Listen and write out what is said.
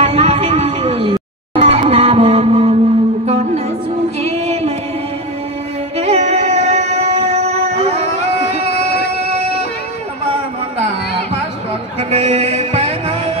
ꞌMá khay ꞌnị ꞌna bôm cón ꞌnớ ꞌsúm êm ơi. ꞌMá ꞌmuôn đả ꞌmá suôn ꞌcọ đê ꞌpéng ơi.